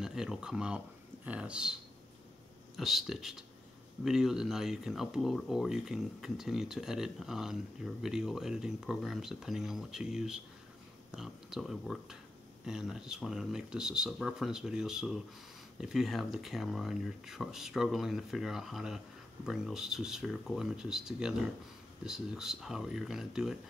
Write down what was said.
It'll come out as a stitched video that now you can upload, or you can continue to edit on your video editing programs depending on what you use. So it worked, and I just wanted to make this a subreference video, so if you have the camera and you're struggling to figure out how to bring those two spherical images together, this is how you're going to do it.